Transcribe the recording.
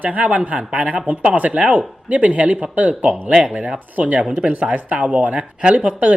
จาก 5 วันผ่านไปนะครับ ผมต่อเสร็จแล้ว นี่เป็นแฮร์รี่พอตเตอร์กล่องแรกเลยนะครับ ส่วนใหญ่ผมจะเป็นสาย Star Wars นะแฮร์รี่พอตเตอร์